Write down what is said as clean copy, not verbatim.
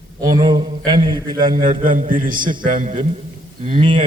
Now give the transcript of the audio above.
Onu en iyi bilenlerden birisi bendim. Niye?